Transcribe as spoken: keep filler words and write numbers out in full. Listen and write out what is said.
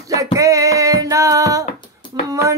सके ना। मन।